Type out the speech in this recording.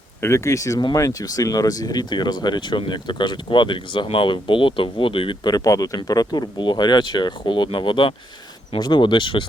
В якийсь із моментів сильно розігрітий і розгарячений, як то кажуть, квадрік загнали в болото, в воду, і від перепаду температур було гаряча, холодна вода. Можливо, десь щось.